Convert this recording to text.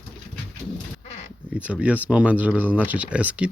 I co, jest moment, żeby zaznaczyć Eskit.